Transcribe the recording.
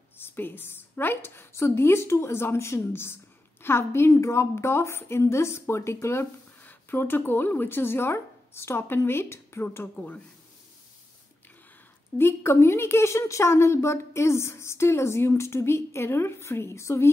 space, right? So these two assumptions have been dropped off in this particular protocol, which is your stop and wait protocol. The communication channel but is still assumed to be error free. So we